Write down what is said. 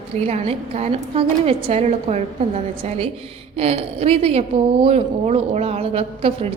രാത്രിയിലാണ്. കാരണം പകൽ വെച്ചാലുള്ള കുഴപ്പം എന്താണെന്ന് വെച്ചാൽ റീതു എപ്പോഴും ഓളെ ആളുകളൊക്കെ.